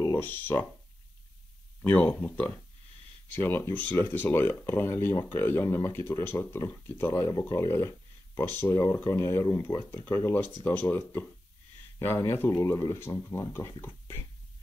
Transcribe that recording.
Kellossa. Joo, mutta siellä on Jussi Lehtisalo ja Raine Liimakka ja Janne Mäkiturja soittanut kitaraa ja vokaalia ja bassoa ja orgaania ja rumpua, että kaikenlaista sitä on soitettu. Ja ääniä tullut levylle, se on kahvikuppi.